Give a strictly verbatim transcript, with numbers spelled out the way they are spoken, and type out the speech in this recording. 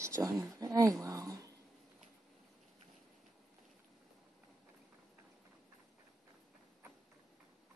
Doing very well.